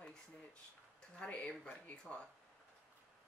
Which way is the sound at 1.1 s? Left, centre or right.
Left.